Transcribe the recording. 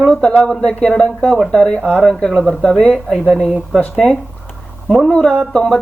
ತಲಾ ಒಂದಕ್ಕೆ 2 ಅಂಕ, ಒಟ್ಟಾರೆ 6 ಅಂಕಗಳು ಬರ್ತವೆ. ಐದನೇ ಪ್ರಶ್ನೆ, 390.